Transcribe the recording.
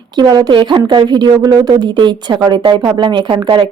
কি বলতো, এখানকার ভিডিওগুলোও তো দিতে ইচ্ছা করে, তাই ভাবলাম এখানকার।